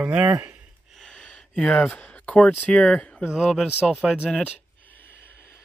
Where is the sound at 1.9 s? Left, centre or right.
Left.